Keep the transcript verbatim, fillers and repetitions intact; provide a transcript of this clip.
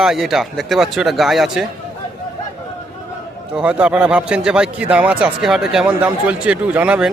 এটা দেখতে পাচ্ছ, এটা গায়ে আছে। তো হয়তো আপনারা ভাবছেন যে ভাই কি দাম আছে আজকে হাটে, কেমন দাম চলছে একটু জানাবেন।